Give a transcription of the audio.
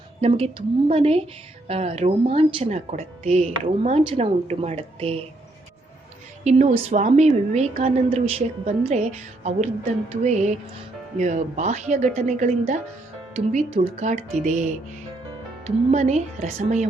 ನಮಗೆ ತುಂಬಾ ರೋಮಾಂಚನ ಕೊಡುತ್ತೆ, ರೋಮಾಂಚನ ಉಂಟು ಮಾಡುತ್ತೆ. ಇನ್ನು ಸ್ವಾಮಿ ವಿವೇಕಾನಂದರ ವಿಷಯಕ್ಕೆ ಬಂದರೆ ಅವ್ರದ್ದಂತೂ ಬಾಹ್ಯ ಘಟನೆಗಳಿಂದ ತುಂಬಿ ತುಳುಕಾಡ್ತಿದೆ, ತುಂಬಾ ರಸಮಯ.